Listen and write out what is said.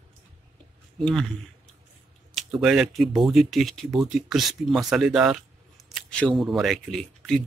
तो guys actually बहुत ही tasty, बहुत ही क्रिस्पी मसालेदार सेव मुरमुरा एक्चुअली। Please.